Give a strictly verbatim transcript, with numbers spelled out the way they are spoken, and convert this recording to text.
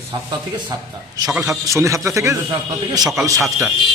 সাতটা থেকে সাতটা। সকাল সাত, সন্ধ্যে সাতটা থেকে সন্ধ্যে সাতটা থেকে সকাল সাতটা।